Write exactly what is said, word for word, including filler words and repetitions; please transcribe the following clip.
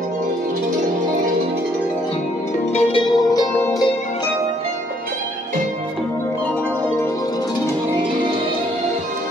(no speech)